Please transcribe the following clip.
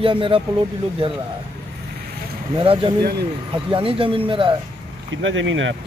या मेरा प्लॉट लोग घेर रहा है, मेरा जमीन हथियानी जमीन मेरा है। कितना जमीन है आपका?